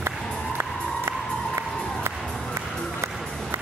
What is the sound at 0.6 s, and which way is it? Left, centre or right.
Music, right.